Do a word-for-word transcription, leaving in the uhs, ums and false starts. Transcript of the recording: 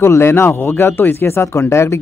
को लेना होगा तो इसके साथ कॉन्टैक्ट।